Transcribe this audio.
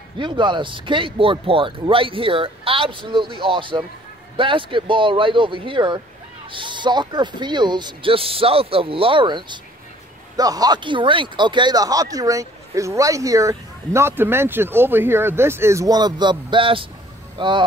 You've got a skateboard park right here. Absolutely awesome. Basketball right over here. Soccer fields just south of Lawrence. The hockey rink, okay? The hockey rink is right here. Not to mention over here, this is one of the best